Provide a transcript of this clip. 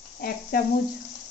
1 চামচ।